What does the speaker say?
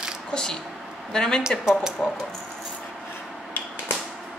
Così, veramente poco poco.